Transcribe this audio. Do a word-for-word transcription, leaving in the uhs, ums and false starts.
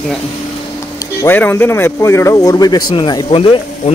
உயரம் வந்து நம்ம எப்போ வைக்கிறோட ஒரு பைப் எக்ஸ்டனுங்க. இப்போ வந்து.